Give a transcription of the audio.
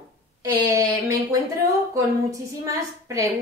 Me encuentro con muchísimas preguntas.